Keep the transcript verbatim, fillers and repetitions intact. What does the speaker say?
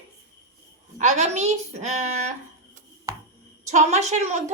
আগামী ছ মাসের মধ্যে।